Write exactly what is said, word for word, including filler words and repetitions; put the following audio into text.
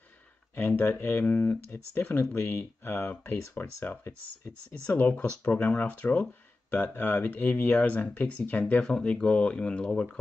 And uh, um, it's definitely uh, pays for itself. It's it's it's a low cost programmer after all, but uh, with A V Rs and P I Cs, you can definitely go even lower cost.